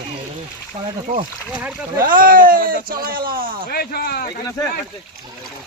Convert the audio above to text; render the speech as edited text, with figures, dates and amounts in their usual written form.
চালাই।